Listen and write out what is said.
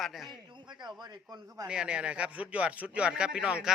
เนี่ย จุ๋มเขาเจ้าบ่ได้ก้นคือบ้าน เนี่ยนะครับ สุดยอด สุดยอดครับพี่น้องคร